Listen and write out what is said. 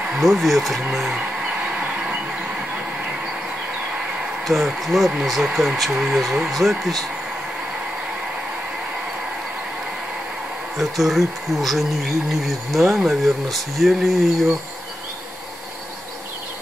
Но ветреная. Так, ладно, заканчиваю я запись. Эта рыбка уже не видна, наверное, съели ее.